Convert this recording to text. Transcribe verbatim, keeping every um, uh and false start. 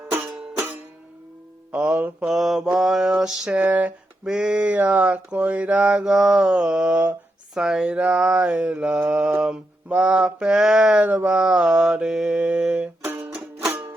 অল্প বয়সে বিয়া কইরা গো সাইরা এলাম বাপের বাড়ি।